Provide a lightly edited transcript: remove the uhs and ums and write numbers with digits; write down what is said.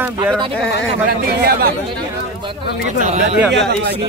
Biar Berarti iya, Bang. Berarti iya, Bang.